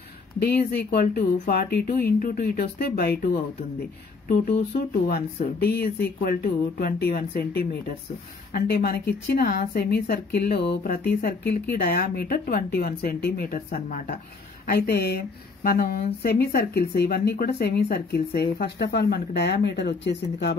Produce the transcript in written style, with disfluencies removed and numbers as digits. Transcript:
D is equal to 42 into 2 ఇటు వస్తే by 2 అవుతుంది. 2 twos 2 ones. D is equal to 21 centimeters. అంటే మనకిచ్చిన సెమీ సర్కిల్లో ప్రతి సర్కిల్కి డయామీటర్ 21 సెంటీమీటర్స్ అనమాట. అయితే మనం సెమీ సర్కిల్స్, ఇవన్నీ కూడా సెమీ సర్కిల్సే. First of all మనకి డయామీటర్ వచ్చేసింది కాబట్టి.